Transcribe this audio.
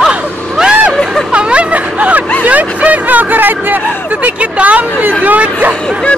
А можно чуть-чуть поаккуратнее? Все-таки дам ведете.